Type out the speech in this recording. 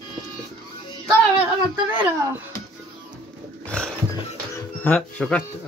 ¡Dame la cartelera! Ah, chocaste.